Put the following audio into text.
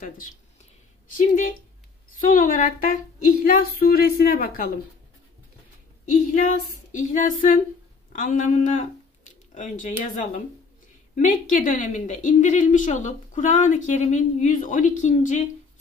Şimdi son olarak da İhlas suresine bakalım. İhlas'ın anlamını önce yazalım. Mekke döneminde indirilmiş olup Kur'an-ı Kerim'in 112.